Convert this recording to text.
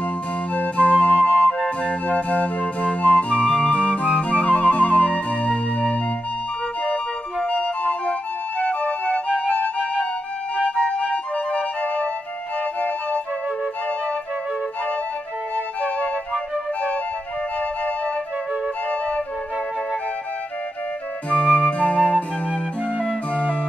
(no speech)